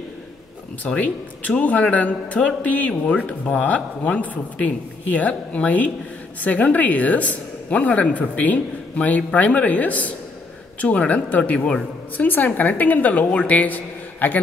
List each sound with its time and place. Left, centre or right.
0.8 s a man's voice: left